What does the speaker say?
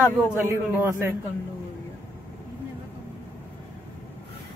वो गली में वहाँ से।